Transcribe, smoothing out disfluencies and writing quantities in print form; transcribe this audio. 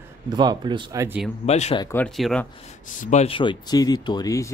2 плюс 1. Большая квартира с большой территорией.